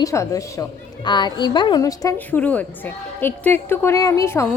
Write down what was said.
সদস্য। আর এবার অনুষ্ঠান শুরু হচ্ছে। একটু একটু করে আমি।